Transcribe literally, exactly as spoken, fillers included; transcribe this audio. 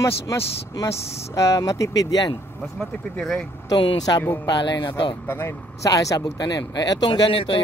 Mas mas mas ah, matipid 'yan. Mas matipid dire. Itong sabog palay na to. Sabog tanim. Sa ay, sabog tanim. Eh, itong ganito. Kasi ito,